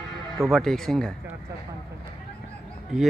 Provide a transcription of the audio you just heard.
Toba take Singh है। ये।